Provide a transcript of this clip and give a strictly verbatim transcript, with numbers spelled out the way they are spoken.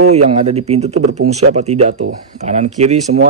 Yang ada di pintu tuh berfungsi apa tidak tuh. Kanan kiri semua.